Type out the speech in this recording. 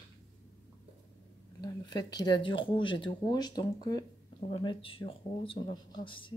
Là, le fait qu'il a du rouge et du rouge, donc on va mettre du rose, on va voir si.